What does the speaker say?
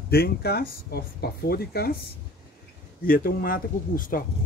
Den kas òf pafó di kas. I e ta un mata ku gusta.